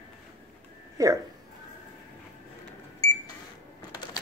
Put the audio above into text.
Here.